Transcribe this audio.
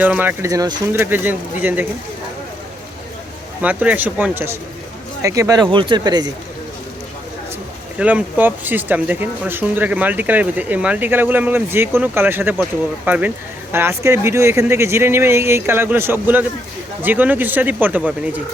আমার একটা ডিজাইন, অনেক সুন্দর একটা ডিজাইন দেখেন, মাত্র 150, একেবারে হোলসেল প্রাইজে। এটা হলাম টপ সিস্টেম, দেখেন অনেক সুন্দর একটা মাল্টি কালারের ভিতরে। এই মাল্টি কালারগুলো আমরা যে কোনো কালার সাথে পরতে পারবেন। আর আজকের ভিডিও এখান থেকে জিরে নেবেন, এই কালারগুলো সবগুলো যে কোনো কিছুর সাথেই পরতে পারবেন। এই যে।